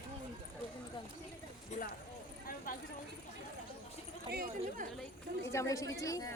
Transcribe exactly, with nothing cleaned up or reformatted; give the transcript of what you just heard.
এই যে আমরা এসে গেছি।